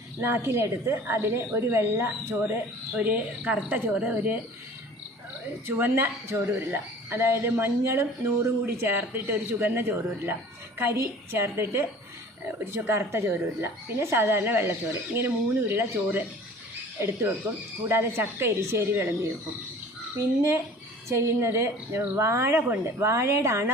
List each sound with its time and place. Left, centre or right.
0.2 s a woman's voice: right
5.6 s a woman's voice: right
12.9 s a woman's voice: right